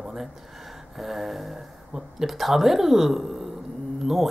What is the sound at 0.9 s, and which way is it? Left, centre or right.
Speech, centre.